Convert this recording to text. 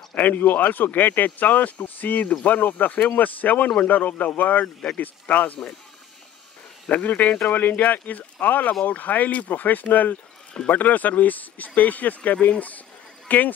And you also get a chance to see one of the famous seven wonders of the world, that is Taj Mahal. Luxury Train Travel India is all about highly professional butler service, spacious cabins, king